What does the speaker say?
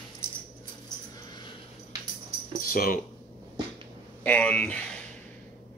So on